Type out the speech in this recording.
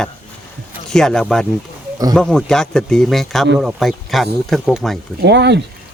เครียดแล้วบัด บ่ฮู้จักสติแหม ขับรถออกไปค้างอยู่เทิงกกไม้พุ้น โอ้ย